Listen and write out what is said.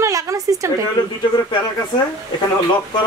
লাগানোর সিস্টেমটা এটা হলো দুটো করে প্যারাক আছে, এখানে লক করা।